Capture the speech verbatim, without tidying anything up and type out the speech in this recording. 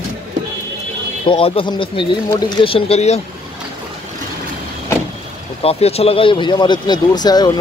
तो आज बस हमने इसमें यही मॉडिफिकेशन करी है, तो काफ़ी अच्छा लगा। ये भैया हमारे इतने दूर से आए।